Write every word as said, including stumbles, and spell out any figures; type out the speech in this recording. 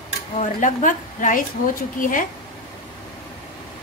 और लगभग राइस हो चुकी है।